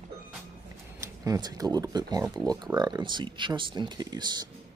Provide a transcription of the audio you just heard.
I'm gonna take a little bit more of a look around and see just in case.